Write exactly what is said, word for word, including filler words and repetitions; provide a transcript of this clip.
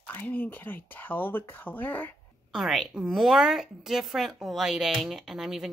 I mean, can I tell the color? All right, more different lighting, and I'm even